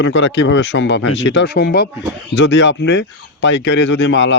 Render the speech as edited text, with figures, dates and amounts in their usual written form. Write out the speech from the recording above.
করা কিভাবে সম্ভব? হ্যাঁ, সেটাও সম্ভব যদি আপনি পাইকারি যদি মাল।